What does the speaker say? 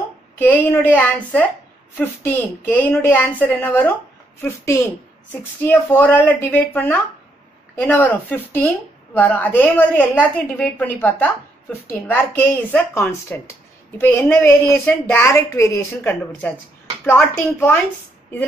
கேயினுடைய answer 15. கேயினுடைய answer என்ன வரும்? 15. 60-ஐ 4ஆல் divide பண்ணால் என்ன வரும்? 15 வரும். அதே மாதிரி எல்லாத்தையும் டிவைட் பண்ணி பார்த்தா 15, where k is a constant. இப்போ என்ன variation? Direct variation கண்டுபிடிச்சாச்சு. Plotting points.